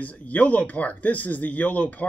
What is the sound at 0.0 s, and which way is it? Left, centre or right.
Speech, left.